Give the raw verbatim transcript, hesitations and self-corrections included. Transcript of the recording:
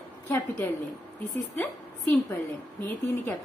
Capital M. This is the simple M. මේ තියෙන.